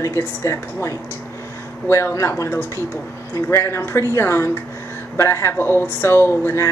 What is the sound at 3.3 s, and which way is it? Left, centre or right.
Speech, left.